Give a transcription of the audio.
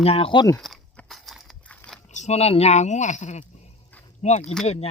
หญ้าคน ส่วนนั้นหญ้างัว งัวกินเอิ้นหญ้